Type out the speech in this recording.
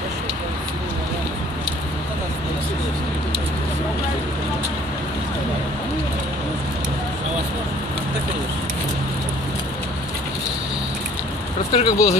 Расскажи, как было.